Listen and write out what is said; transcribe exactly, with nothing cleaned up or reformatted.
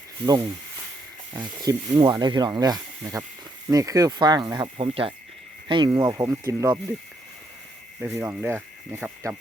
ลง อ่าคลิปงัวได้พี่น้องเลยนะครับ นี่คือฟางนะครับ ผมจะ ให้งัวผมกินรอบดึก ได้พี่น้องเด้อนะครับจำ